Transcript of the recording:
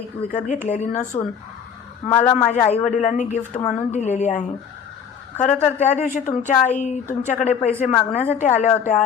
विकत घेतलेली नसून मला माझ्या आईवडिलांनी गिफ्ट म्हणून दिलेली आहे. खरं तर त्या दिवशी तुमच्या आई तुमच्याकडे पैसे मागण्यासाठी आल्या होत्या.